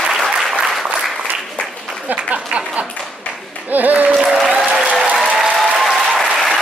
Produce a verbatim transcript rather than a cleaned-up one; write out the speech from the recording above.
Hey!